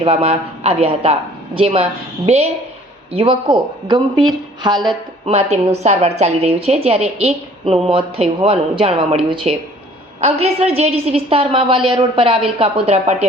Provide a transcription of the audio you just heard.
ખસેડવામાં આવ્યા હતા, જેમાં બે યુવકો ગંભીર હાલતમાં તેમનું સારવાર ચાલી રહ્યું છે, જ્યારે એકનું મોત થયું હોવાનું જાણવા મળ્યું છે. અંકલેશ્વર જીઆઈડીસી વિસ્તારમાં વાલિયા રોડ પર આવેલ કાપોદ્રા પાટિયા.